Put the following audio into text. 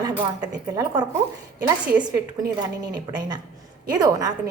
బాగుంటుంది. పిల్లల కొరకు ఇలా చేసి పెట్టుకునేదాన్ని నేను ఎప్పుడైనా. ఏదో నాకు.